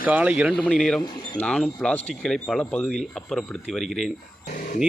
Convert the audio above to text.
காலை 2 மணி நேரம் நானும் பிளாஸ்டிக்களை பல பகுதியில் அப்புறப்படுத்தி வருகிறேன்.